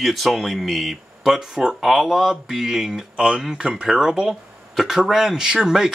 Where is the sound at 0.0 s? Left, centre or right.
Centre.